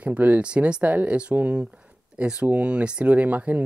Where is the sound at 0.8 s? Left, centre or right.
Right.